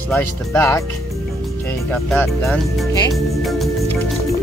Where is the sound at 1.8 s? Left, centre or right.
Centre.